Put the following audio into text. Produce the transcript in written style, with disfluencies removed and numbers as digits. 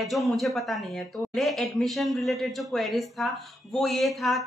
जो मुझे पता नहीं है। तो एडमिशन रिलेटेड जो क्वेरीज था वो ये था।